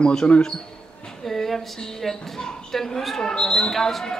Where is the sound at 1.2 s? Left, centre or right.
Centre.